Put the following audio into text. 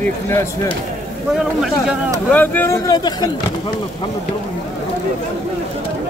ناس وديروا بلا دخل. خلط خلط.